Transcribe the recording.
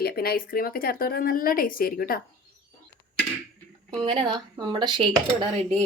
പിന്നെ ഐസ്ക്രീമൊക്കെ ചേർത്ത് കൊടുത്താൽ നല്ല ടേസ്റ്റി ആയിരിക്കും കേട്ടോ. അങ്ങനെ നമ്മുടെ ഷേക്ക് ഇവിടെ റെഡി.